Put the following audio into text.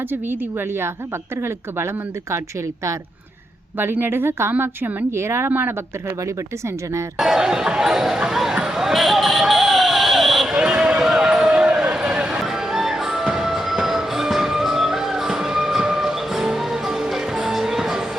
வீதி வழியாக பக்தர்களுக்கு வலம் வந்து காட்சியளித்தார். வழிநெடுக காமாட்சியம்மன் ஏராளமான பக்தர்கள் வழிபட்டு சென்றனர்.